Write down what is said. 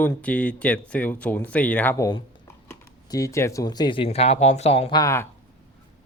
รุ่น G704 นะครับผม G704 สินค้าพร้อมซองผ้า